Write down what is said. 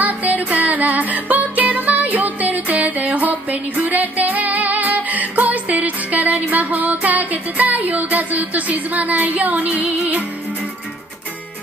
ってるから、ボケの迷ってる手でほっぺに触れて、恋してる力に魔法をかけて、太陽がずっと沈まないように。